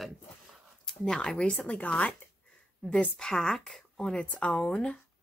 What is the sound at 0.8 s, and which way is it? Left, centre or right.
Speech, centre.